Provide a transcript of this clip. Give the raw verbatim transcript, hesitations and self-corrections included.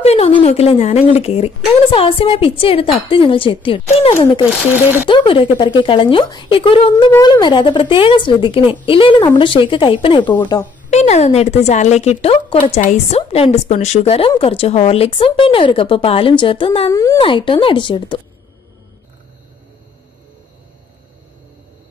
പിന്നെ ഒന്നും നോക്കില്ല, ഞാനങ്ങോട്ട് കയറി. ഞങ്ങൾ സാഹസ്യമായി പിച്ചെടുത്ത് അത്തി ഞങ്ങൾ ചെത്തിയെടുത്തു. പിന്നെ അതൊന്ന് ക്രഷ് ചെയ്തെടുത്തു, കുരുവൊക്കെ പെറുക്കി കളഞ്ഞു. ഈ കുരു ഒന്നുപോലും വരാതെ പ്രത്യേകം ശ്രദ്ധിക്കണേ, ഇല്ലെങ്കിൽ നമ്മുടെ ഷേക്ക് കയ്പനായി പോകൂട്ടോ. പിന്നെ അതൊന്ന് എടുത്ത് ജാറിലേക്ക് ഇട്ടു. കുറച്ച് ഐസും രണ്ട് സ്പൂൺ ഷുഗറും കുറച്ച് ഹോർലിക്സും പിന്നെ ഒരു കപ്പ് പാലും ചേർത്ത് നന്നായിട്ടൊന്ന് അടിച്ചെടുത്തു.